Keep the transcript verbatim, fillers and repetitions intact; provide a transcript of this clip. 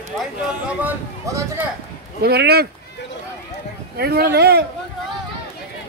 ಹೊರಗಡೆ.